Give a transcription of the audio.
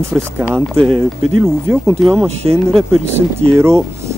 Rinfrescante pediluvio, continuiamo a scendere per il sentiero.